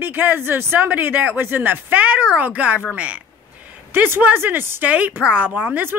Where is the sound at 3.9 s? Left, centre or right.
Right.